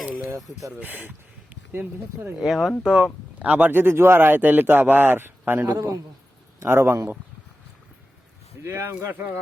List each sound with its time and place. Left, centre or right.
0.0 s a sound: centre
0.8 s speech: right
2.4 s speech: centre; by 7.2 s right
8.6 s speech: right